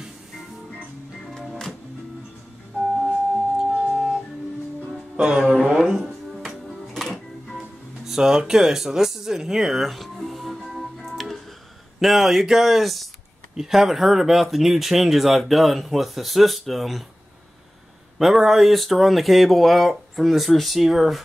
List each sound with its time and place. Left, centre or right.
1.2 s music: centre
3.5 s music: centre
5.1 s music: centre
7.1 s music: centre
8.1 s speech: centre
10.7 s music: centre
12.0 s speech: centre
18.2 s speech: centre